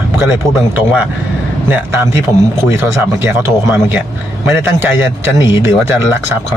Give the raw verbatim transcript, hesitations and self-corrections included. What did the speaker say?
ก็เลยพูดตรงๆว่า เนี่ยตามที่ผมคุยโทรศัพท์เมื่อกี้เขาโทรเข้ามาเมื่อกี้ไม่ได้ตั้งใจจะจะหนีหรือว่าจะลักทรัพย์เขา